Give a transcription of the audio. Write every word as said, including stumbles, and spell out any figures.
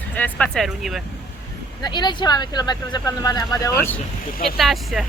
e, spaceru niby. Na ile dzisiaj mamy kilometrów zaplanowane, Amadeusz? piętnaście.